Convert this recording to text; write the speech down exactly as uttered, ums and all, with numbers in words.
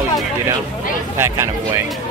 You, you know? That kind of way.